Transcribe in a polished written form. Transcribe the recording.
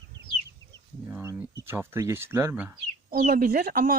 Yani 2 haftayı geçtiler mi? Olabilir ama.